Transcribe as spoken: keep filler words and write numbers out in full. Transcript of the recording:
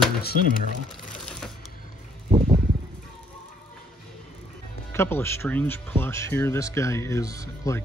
Cinnamon roll. A couple of strange plush here. This guy is like